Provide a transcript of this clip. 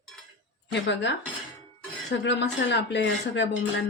हे बघा, सगळं मसाला आपल्या या सगळ्या बोंबलांना.